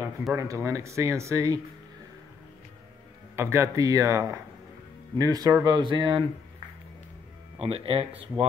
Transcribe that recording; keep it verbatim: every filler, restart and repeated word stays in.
I'm converting to Linux C N C. I've got the uh, new servos in on the X, Y,